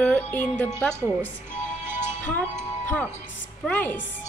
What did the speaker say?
In the bubbles. Pop, pop, splash.